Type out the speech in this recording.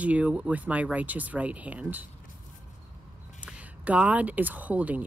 You with my righteous right hand. God is holding